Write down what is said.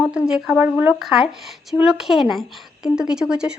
মতন যে খাবারগুলো খায় সেগুলো খেয়ে নেয়, কিন্তু কিছু কিছু।